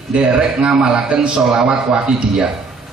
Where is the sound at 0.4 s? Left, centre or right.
Right.